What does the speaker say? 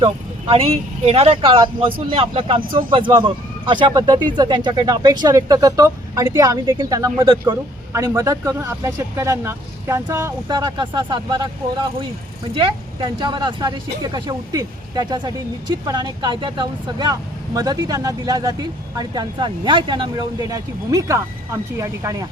आणि येणाऱ्या काळात महसूलने आपलं काम चोख बजवावं अशा पद्धतीचं त्यांच्याकडनं अपेक्षा व्यक्त करतो आणि ते आम्ही देखील त्यांना मदत करू आणि मदत करून आपल्या शेतकऱ्यांना त्यांचा उतारा कसा सातबारा कोरा होईल, म्हणजे त्यांच्यावर असणारे शिक्के कसे उठतील, त्याच्यासाठी निश्चितपणाने कायद्यात जाऊन सगळ्या मदती त्यांना दिल्या जातील आणि त्यांचा न्याय त्यांना मिळवून देण्याची भूमिका आमची या ठिकाणी आहे.